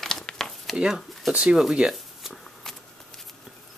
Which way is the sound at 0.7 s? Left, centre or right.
Centre.